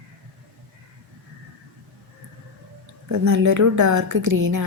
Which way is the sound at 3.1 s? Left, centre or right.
Right.